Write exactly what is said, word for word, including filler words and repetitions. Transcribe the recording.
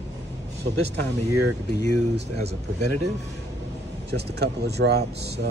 So this time of year, it could be used as a preventative, just a couple of drops.